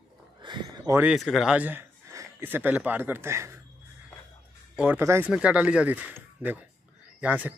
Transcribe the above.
और ये इसका गराज है, इससे पहले पार करते हैं। और पता है इसमें क्या डाली जाती थी? देखो यहाँ से।